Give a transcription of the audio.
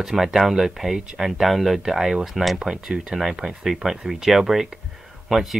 To my download page and download the iOS 9.2 to 9.3.3 jailbreak. Once you